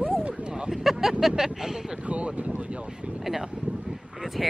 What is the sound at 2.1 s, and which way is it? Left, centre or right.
Speech, right.